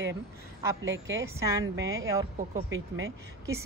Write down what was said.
आप लेके सैंड में और कोकोपीट में किसी।